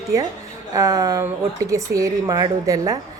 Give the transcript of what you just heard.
ರೀತಿಯ ಒಟ್ಟಿಗೆ ಸೇರಿ ಮಾಡುವುದೆಲ್ಲ.